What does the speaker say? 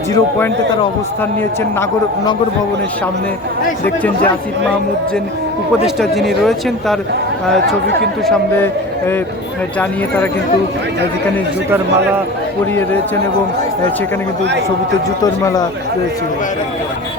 Zero পয়েন্টে তারা অবস্থান নিয়েছেন নগর ভবনের সামনে। দেখছেন যে আসিফ মাহমুদ যে উপদেষ্টা যিনি রয়েছেন তার ছবি কিন্তু সামনে টানিয়ে তারা কিন্তু যেখানে জুতার মালা পরিয়ে রয়েছেন এবং সেখানে কিন্তু ছবিতে জুতোর মালা রয়েছে।